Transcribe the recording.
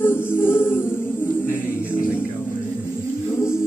Hey, how's it going?